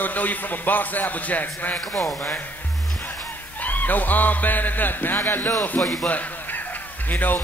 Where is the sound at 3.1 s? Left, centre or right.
Left.